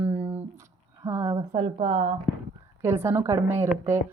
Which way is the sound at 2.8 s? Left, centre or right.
Centre.